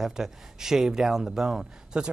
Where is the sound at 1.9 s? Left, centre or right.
Right.